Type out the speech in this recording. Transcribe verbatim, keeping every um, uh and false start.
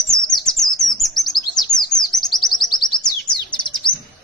(no speech)